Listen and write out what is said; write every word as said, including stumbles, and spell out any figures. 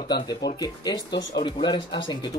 Porque estos auriculares hacen que tú